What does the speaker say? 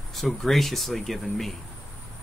so graciously given me.